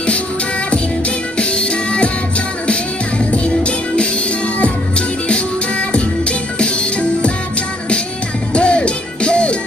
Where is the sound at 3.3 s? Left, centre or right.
Left.